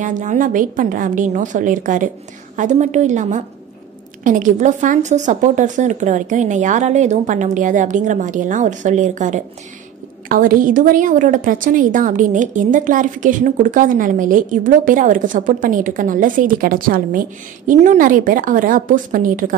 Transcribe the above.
அதனால நான் வெயிட் பண்ணுறேன் அப்படின்னும் சொல்லியிருக்காரு. அது மட்டும் இல்லாமல் எனக்கு இவ்வளோ ஃபேன்ஸும் சப்போர்ட்டர்ஸும் இருக்கிற வரைக்கும் என்னை யாராலும் எதுவும் பண்ண முடியாது அப்படிங்கிற மாதிரியெல்லாம் அவர் சொல்லியிருக்காரு. அவர் இதுவரையும் அவரோட பிரச்சனை இதான் அப்படின்னு எந்த கிளாரிஃபிகேஷனும் கொடுக்காத நிலமையிலே இவ்வளோ பேர் அவருக்கு சப்போர்ட் பண்ணிட்டு இருக்க நல்ல செய்தி கிடைச்சாலுமே இன்னும் நிறைய பேர் அவரை அப்போஸ் பண்ணிட்டு இருக்காங்க.